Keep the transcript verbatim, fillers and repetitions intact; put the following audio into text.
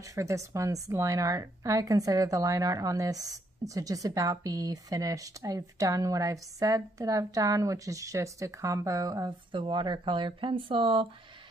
For this one's line art, I consider the line art on this to just about be finished. I've done what I've said that I've done, which is just a combo of the watercolor pencil.